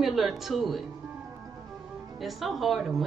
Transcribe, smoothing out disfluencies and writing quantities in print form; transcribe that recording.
Similar to it. It's so hard to win.